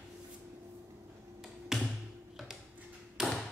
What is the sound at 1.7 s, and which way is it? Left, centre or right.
Tap, centre.